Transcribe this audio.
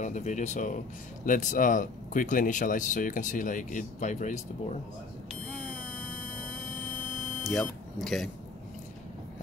The video, so let's quickly initialize so you can see like it vibrates the board. Yep. Okay.